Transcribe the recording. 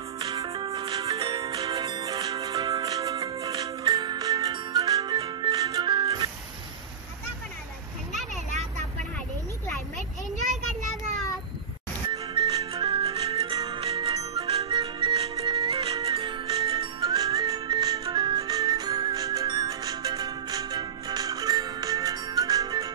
आता आपण आलो खंडाळ्याला. आता आपण हा daily climate enjoy करणार आहोत.